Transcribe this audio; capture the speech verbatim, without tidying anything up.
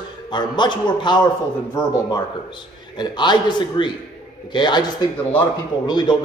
are much more powerful than verbal markers. And I disagree. Okay, I just think that a lot of people really don't